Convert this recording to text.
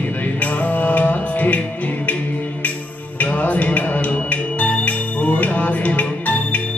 இதை நான் கேட்கிறேன். ராரிராரோ ஓராரிரோ.